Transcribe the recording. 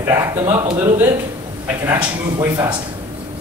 Back them up a little bit, I can actually move way faster.